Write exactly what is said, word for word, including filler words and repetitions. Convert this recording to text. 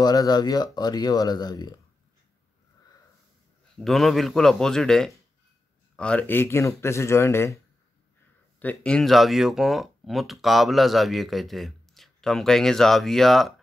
वाला जाविया और ये वाला जाविया दोनों बिल्कुल अपोजिट है और एक ही नुक्ते से जॉइंट है, तो इन जावियों को मुतकाबला जाविये कहते हैं। तो हम कहेंगे जाविया।